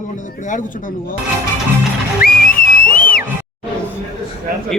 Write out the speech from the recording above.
ఇప్పుడు ఏడ కూర్చుంటావు నువ్వు?